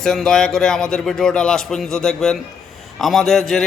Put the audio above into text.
দয়া করে আমাদের ভিডিওটা লাস্ট পর্যন্ত দেখবেন। আমাদের যে।